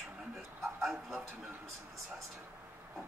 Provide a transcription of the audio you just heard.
Tremendous. I'd love to know who synthesized it.